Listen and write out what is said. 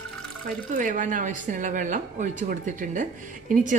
പരിപ്പ് വേവാൻ ആവശ്യത്തിനുള്ള വെള്ളം ഒഴിച്ചു കൊടുത്തിട്ടുണ്ട്. ഇനി